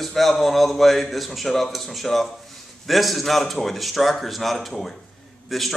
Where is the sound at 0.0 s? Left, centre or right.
Centre.